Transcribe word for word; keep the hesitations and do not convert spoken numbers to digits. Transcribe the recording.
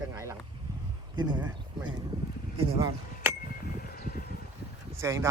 จะหงายหลัง พี่เหนื่อยไหม ไม่ พี่เหนื่อยมาก แสงด